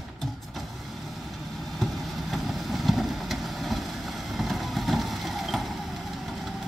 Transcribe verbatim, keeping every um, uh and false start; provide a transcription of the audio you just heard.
(no speech)